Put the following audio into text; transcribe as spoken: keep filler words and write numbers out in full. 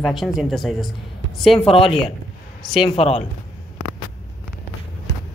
Action synthesizes. Same for all here, same for all.